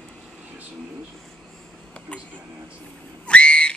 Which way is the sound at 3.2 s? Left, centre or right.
Left.